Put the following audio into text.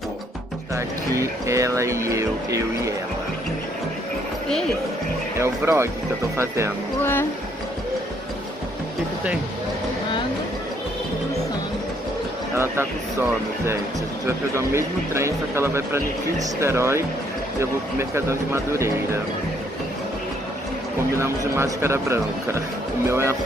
Está aqui ela e eu, eu e ela. Que isso? É o vlog que eu tô fazendo. Ué. O que que tem? Nada. Tô com sono. Ela tá com sono, gente. A gente vai pegar o mesmo trem, só que ela vai pra Nikit Niterói e eu vou pro Mercadão de Madureira. Combinamos de máscara branca. O meu é a